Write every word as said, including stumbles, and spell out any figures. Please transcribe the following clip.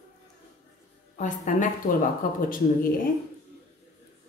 Aztán megtolva a kapocs mögé.